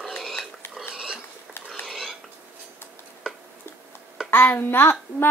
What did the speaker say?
I've knocked my